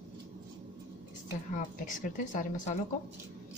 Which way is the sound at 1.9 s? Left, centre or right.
Left.